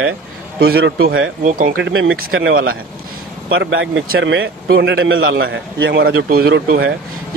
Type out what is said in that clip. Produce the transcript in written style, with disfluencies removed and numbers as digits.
202 है वो कंक्रीट में मिक्स करने वाला है। पर बैग मिक्सचर में 200 ml डालना है। ये हमारा जो 202 है।